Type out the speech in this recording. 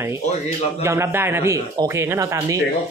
โอ้ยอย่างนี้รับ ยอมรับได้นะพี่ โอเคงั้นเอาตามนี้ เสียงก็